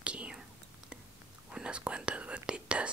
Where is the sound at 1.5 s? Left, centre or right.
Centre.